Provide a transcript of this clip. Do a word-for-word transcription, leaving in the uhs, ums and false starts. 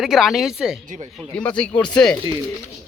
এটা কি রানি হয়েছে? জি ভাই, ফুল। ডিম বাচ্চা কি করছে? জি।